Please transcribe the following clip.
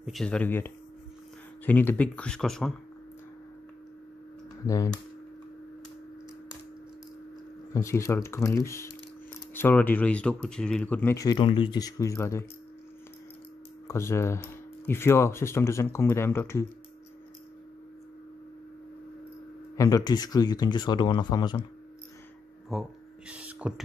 which is very weird. So you need the big crisscross one, and then you can see it's already coming loose. It's already raised up, which is really good. Make sure you don't lose the screws, by the way, because if your system doesn't come with an M.2 screw, you can just order one off Amazon. But it's good to